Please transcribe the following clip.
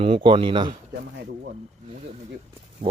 หนูก่อนนี่นะ จะมาให้ดูว่าหนูเยอะไม่เยอะ บ